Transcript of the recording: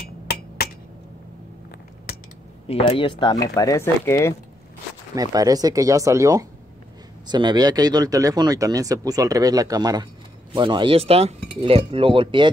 Y ahí está, me parece que ya salió. Se me había caído el teléfono y también se puso al revés la cámara. Bueno, ahí está, lo golpeé.